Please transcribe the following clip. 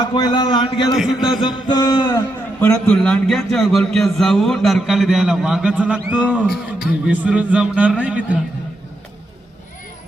दाखवायला लांडग्याला सुद्धा जमत, परंतु लांडग्यांच्या गोलक्यात जाऊन डरकाले द्यायला वाघच लागतो, हे विसरून जमणार नाही मित्रांनो.